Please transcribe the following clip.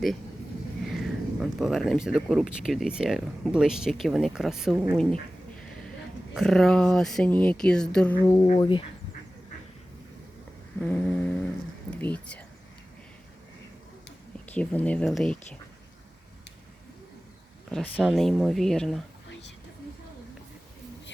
Вон повернемося до коробчиків, дивіться ближче, які вони красуні. Красені, які здорові. Дивіться, які вони великі. Краса неймовірна.